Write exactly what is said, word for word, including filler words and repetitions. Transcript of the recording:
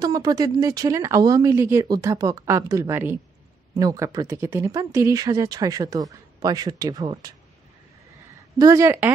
প্রতিদ্বন্দ্বী ছিলেন আওয়ামী লীগের অধ্যাপক আব্দুল বারী। নৌকা প্রতীকে তিনি পান তিরিশ হাজার ছয়শত পঁয়ষট্টি ভোট। দু।